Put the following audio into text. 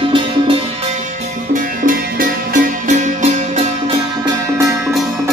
(no speech)